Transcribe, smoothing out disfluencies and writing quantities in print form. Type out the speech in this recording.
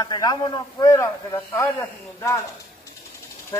Mantengámonos fuera de las áreas inundadas.